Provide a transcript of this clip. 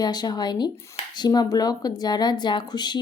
আসা হয়নি। সীমা ব্লগ যারা যা খুশি।